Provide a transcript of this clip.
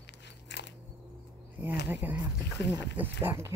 Yeah, they're going to have to clean up this backyard.